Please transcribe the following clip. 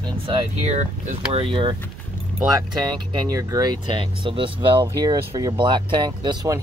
Inside here is where your black tank and your gray tank. So this valve here is for your black tank. This one